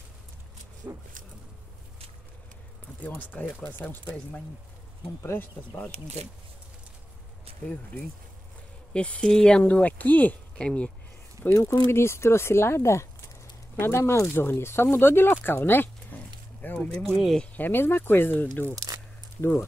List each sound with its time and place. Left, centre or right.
0.8 s speech: right
3.2 s speech: left
5.2 s speech: left
5.7 s speech: left
7.6 s speech: left
9.3 s speech: centre
9.6 s speech: left
10.6 s speech: centre
11.7 s speech: left
15.4 s a sound: left
16.7 s speech: centre
17.6 s speech: left